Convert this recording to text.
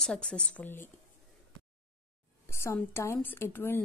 Successfully. Sometimes it will